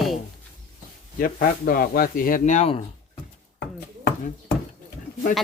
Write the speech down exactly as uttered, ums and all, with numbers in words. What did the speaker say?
เก็บผักดอกว่าสิเฮ็ดแนว อืม